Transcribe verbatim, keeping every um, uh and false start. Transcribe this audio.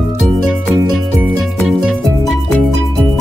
(no speech)